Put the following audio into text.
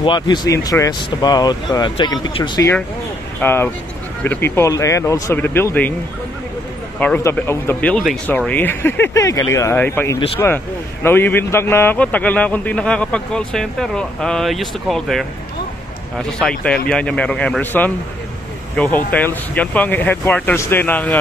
What his interest about taking pictures here with the people and also with the building, or of the building, sorry. Galing ay pang English ko na. Nawiwindang na ako, tagal na akong di nakakapag-call center. I used to call there. Sa Sitel, yan yung merong Emerson, Go Hotels. Yan po ang headquarters din ng